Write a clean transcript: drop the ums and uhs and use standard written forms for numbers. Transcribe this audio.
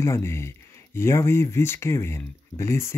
L'année. Yari Verschaeren, blessé.